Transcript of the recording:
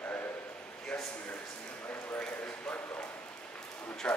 Guessing there, isn't it right where I had his butt going? I'm gonna try.